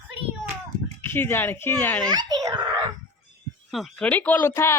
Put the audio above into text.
ખીજાણે ખીજાણે. હા, ઘડીક ઓલું થાય.